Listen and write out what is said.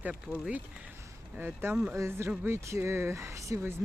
Те полить, там зробити всі.